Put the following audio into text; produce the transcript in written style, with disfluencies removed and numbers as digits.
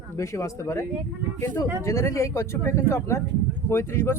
বেশি বাঁচতে পারে। কিন্তু জেনারেলি এই কচ্ছপটা কিন্তু আপনার 35 বছর।